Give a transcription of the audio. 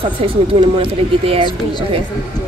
Stop texting me 3 in the morning for they get their ass beat, okay?